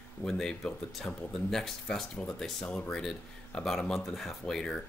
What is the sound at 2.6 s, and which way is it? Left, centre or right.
Speech, centre.